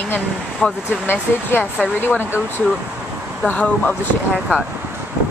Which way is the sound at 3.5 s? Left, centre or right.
Left.